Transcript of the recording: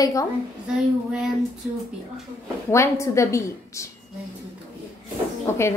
Go. They went to beach. Went to the beach. Went to the beach. Okay.